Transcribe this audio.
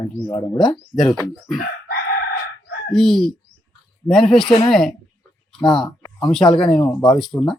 Continue కావడం కూడా జరుగుతుంది. ఈ మేనిఫెస్టోనే నా అంశాలుగా నేను భావిస్తున్నా.